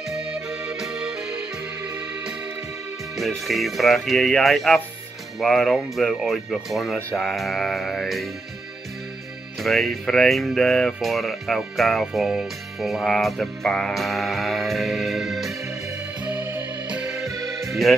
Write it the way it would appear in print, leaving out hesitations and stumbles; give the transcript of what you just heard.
Misschien vraag je jij af waarom we ooit begonnen zijn. Twee vreemden voor elkaar vol haat en pijn. Je